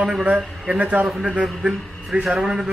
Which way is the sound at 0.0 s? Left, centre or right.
Centre.